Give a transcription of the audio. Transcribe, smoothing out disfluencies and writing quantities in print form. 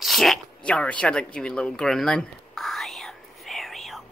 You're shut up, you little gremlin. I am very